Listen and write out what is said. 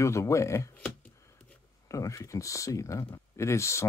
The other way, I don't know if you can see that. It is